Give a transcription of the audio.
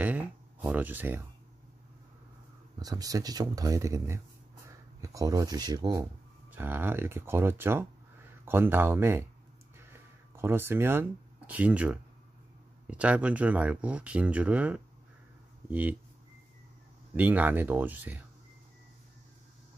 걸어주세요. 30cm 조금 더 해야 되겠네요. 걸어주시고, 자, 이렇게 걸었죠? 건 다음에 걸었으면 긴 줄, 짧은 줄 말고 긴 줄을 이 링 안에 넣어주세요.